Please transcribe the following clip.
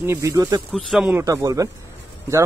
আপনি ভিডিওতে খুচরা মূল্যটা বলবেন। যারা